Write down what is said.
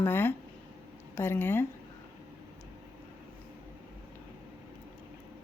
பாருங்கள்.